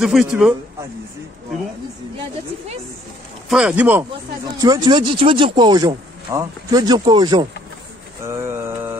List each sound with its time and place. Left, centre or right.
0.0 s speech: centre
3.4 s speech: centre
8.2 s mantra: centre